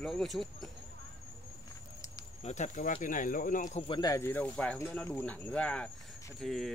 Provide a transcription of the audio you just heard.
Lỗi một chút. Nói thật các bác, cái này lỗi nó cũng không vấn đề gì đâu, vài hôm nữa nó đùn hẳn ra thì.